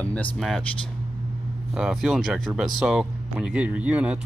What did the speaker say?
Mismatched fuel injector. But so when you get your unit,